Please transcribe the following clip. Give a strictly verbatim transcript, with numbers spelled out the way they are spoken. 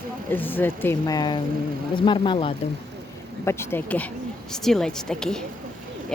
З тим, е, з мармеладом. Бачите, яке стілець такий.